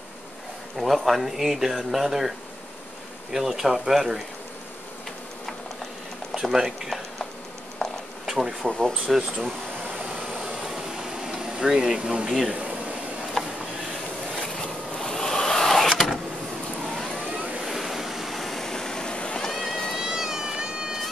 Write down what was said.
Well, I need another yellow top battery to make a 24 volt system. 3 ain't gonna get it.